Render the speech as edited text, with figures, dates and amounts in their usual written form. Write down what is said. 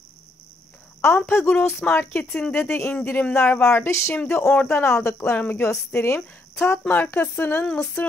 Anpa Gross Market'inde de indirimler vardı. Şimdi oradan aldıklarımı göstereyim. Tat markasının mısır